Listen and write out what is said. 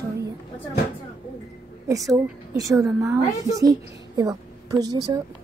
Show you. It's so you show the mouth. You see, if I push this up.